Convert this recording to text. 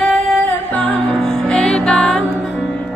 Et bam, et bam.